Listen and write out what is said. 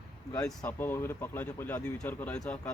Guys, साप वगैरे पकडायच्या पहिले आधी विचार करायचा.